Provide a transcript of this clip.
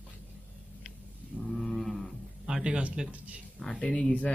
हाँ। आटे घासले तुझे। आटे नहीं घिसा।